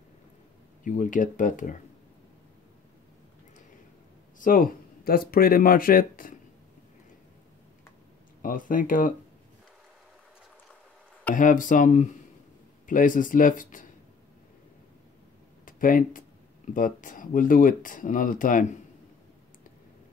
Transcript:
You will get better. So that's pretty much it. I think I have some places left to paint, but we'll do it another time.